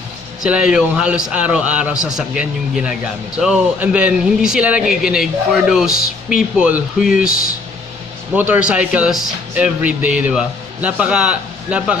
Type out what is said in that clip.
Sila yung halos araw-araw sasakyan yung ginagamit. So, and then, hindi sila nakikinig for those people who use motorcycles every day, di ba? Napaka, napaka